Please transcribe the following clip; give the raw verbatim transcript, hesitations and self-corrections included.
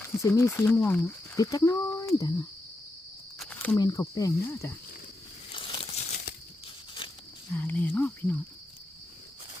มันสิมีสีม่วงติดจักหน้อยจ้ะเนาะ โมเมนเขาแป้งเด้อจ้ะ มาเลยเนาะพี่น้อง